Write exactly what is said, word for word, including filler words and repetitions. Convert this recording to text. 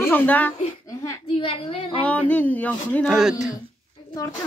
Songda. Oh, nin yang soni na.